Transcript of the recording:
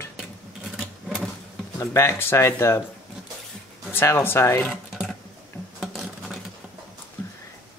On the back side, the saddle side.